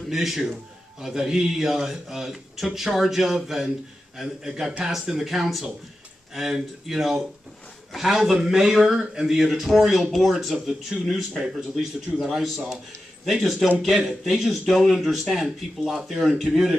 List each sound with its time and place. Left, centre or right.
0.1 s a man's voice: centre
10.9 s a man's voice: centre